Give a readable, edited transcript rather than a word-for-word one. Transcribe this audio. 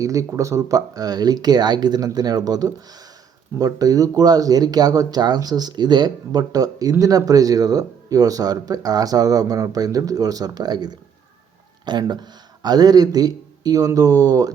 ಇಲ್ಲಿ ಕೂಡ ಸ್ವಲ್ಪ ಇಳಿಕೆ ಆಗಿದೆ ಅಂತಲೇ ಹೇಳ್ಬೋದು. ಬಟ್ ಇದು ಕೂಡ ಏರಿಕೆ ಆಗೋ ಚಾನ್ಸಸ್ ಇದೆ. ಬಟ್ ಇಂದಿನ ಪ್ರೈಸ್ ಇರೋದು 7,000 ರೂಪಾಯಿ, 6,900 ರೂಪಾಯಿಂದ ಹಿಡಿದು 7,000 ರೂಪಾಯಿ ಆಗಿದೆ. ಆ್ಯಂಡ್ ಅದೇ ರೀತಿ ಈ ಒಂದು.